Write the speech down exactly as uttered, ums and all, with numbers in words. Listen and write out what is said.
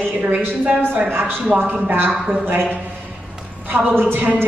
Iterations of, so I'm actually walking back with like probably ten.